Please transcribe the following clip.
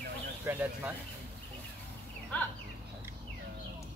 Granddad's mate.